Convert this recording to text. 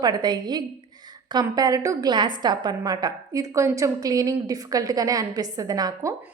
పడతాయి compare to glass top అనమాట. ఇది కొంచెం క్లీనింగ్ డిఫికల్ట్గానే అనిపిస్తుంది నాకు.